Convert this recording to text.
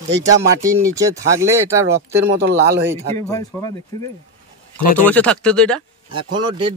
এইটা মাটির নিচে থাকলে এটা রক্তের মতো লাল হয়ে থাকতো। কত বছর থাকতে তো এটা? এখনো 1.5।